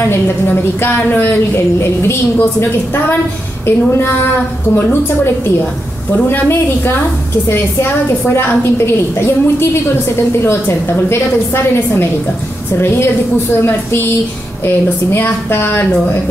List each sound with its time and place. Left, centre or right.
0.1 s a woman's voice: left
7.4 s a woman's voice: left
15.1 s a woman's voice: left